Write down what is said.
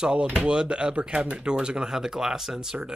Solid wood. The upper cabinet doors are going to have the glass insert.